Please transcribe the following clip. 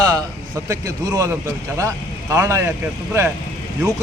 ಸತ್ಯಕ್ಕೆ ದೂರವಾದಂಥ ವಿಚಾರ. ಕಾರಣ ಯಾಕೆ ಅಂತಂದರೆ ಯುವಕ.